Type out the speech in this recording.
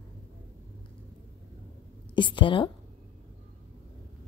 इस तरह।